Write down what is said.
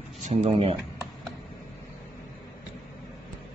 称重量。